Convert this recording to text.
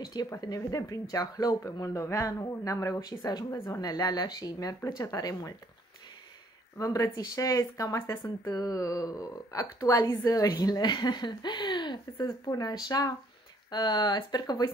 Știe, poate ne vedem prin Ceahlău, pe Moldoveanu, n-am reușit să ajung în zonele alea și mi-ar plăcea tare mult. Vă îmbrățișez, cam astea sunt actualizările, să spun așa. Sper că voi